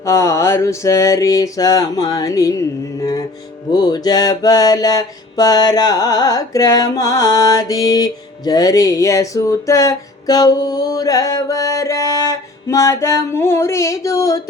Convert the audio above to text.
ಆರು ಸರಿ ಸಮ ನಿನ್ನ ಭುಜಬಲ ಪರಾಕ್ರಮಾದಿ ಜರಿಯ ಸುತ ಕೌರವರ ಮದ ಮುರಿದು.